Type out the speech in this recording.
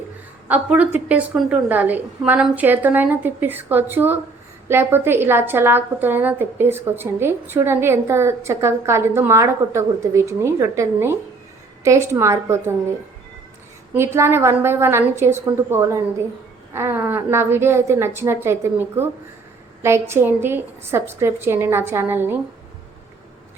అప్పుడు తిప్పేసుకుంటూ ఉండాలి. మనం చేత్తోనైనా తిప్పేసుకోవచ్చు, లేకపోతే ఇలా చలాకుతోనైనా తిప్పేసుకోవచ్చండి. చూడండి ఎంత చక్కగా కాలిందో. మాడ కొట్టకూడదు వీటిని, రొట్టెల్ని, టేస్ట్ మారిపోతుంది. ఇట్లానే one by one అన్నీ చేసుకుంటూ పోవాలండి. నా వీడియో అయితే నచ్చినట్లయితే మీకు లైక్ చేయండి, సబ్స్క్రైబ్ చేయండి నా ఛానల్ని.